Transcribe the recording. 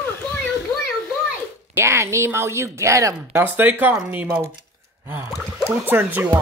Oh boy, oh boy, oh boy! Yeah, Nemo, you get him. Now stay calm, Nemo. Who turned you on?